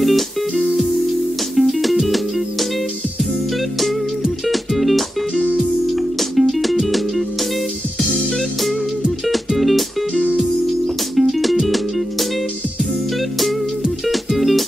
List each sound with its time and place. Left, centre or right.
0.0 s music: centre
4.5 s music: centre
9.6 s music: centre
10.1 s music: right
11.1 s music: centre
14.0 s music: centre